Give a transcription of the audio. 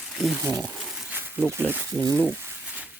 นี่ห่อ ลูกเล็กหนึ่งลูก